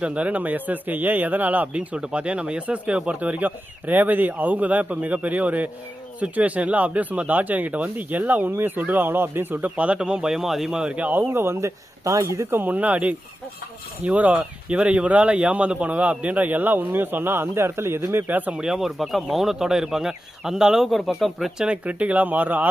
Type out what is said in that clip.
வந்தாரு நம்ம எஸ்எஸ்கே. ஏன் எதனால அப்படின்னு சொல்லிட்டு பார்த்தீங்கன்னா, நம்ம எஸ்எஸ்கேவை பொறுத்த வரைக்கும் ரேவதி அவங்க தான் இப்போ மிகப்பெரிய ஒரு சுச்சுவேஷனில் அப்படியே சும்மா தாட்சாயணி கிட்ட வந்து எல்லா உண்மையும் சொல்லிடுவாங்களோ அப்படின்னு சொல்லிட்டு பதட்டமும் பயமும் அதிகமாக இருக்கு. அவங்க வந்து தான் இதுக்கு முன்னாடி இவரால் ஏமாந்து போனவ அப்படின்ற எல்லா உண்மையும் சொன்னால் அந்த இடத்துல எதுவுமே பேச முடியாமல் ஒரு பக்கம் மௌனத்தோட இருப்பாங்க. அந்த அளவுக்கு ஒரு பக்கம் பிரச்சனை கிரிட்டிக்கலாக மாறும்.